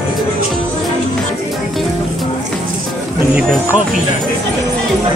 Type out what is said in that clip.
Manila Coffee.